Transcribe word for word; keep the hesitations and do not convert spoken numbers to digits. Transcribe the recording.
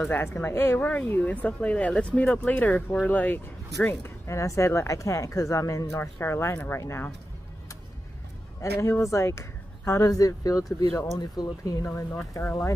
Was asking like, hey, where are you and stuff like that. Let's meet up later for like drink. And I said like, I can't because I'm in North Carolina right now. And then he was like, how does it feel to be the only Filipino in North Carolina?